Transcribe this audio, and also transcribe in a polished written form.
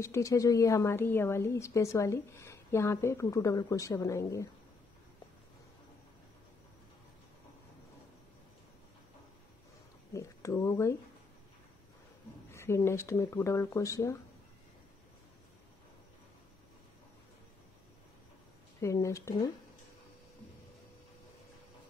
Stitch है जो ये हमारी ये वाली स्पेस वाली, यहाँ पे 2 2 डबल क्रोशिया बनाएंगे। ये 2 हो गई, फिर नेक्स्ट में 2 डबल क्रोशिया, फिर नेक्स्ट में।